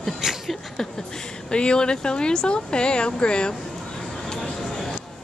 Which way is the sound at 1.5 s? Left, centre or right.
Left.